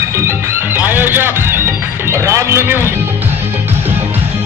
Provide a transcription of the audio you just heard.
आयोजक रामनवमी.